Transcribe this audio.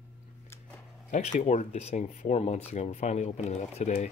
I actually ordered this thing 4 months ago. We're finally opening it up today.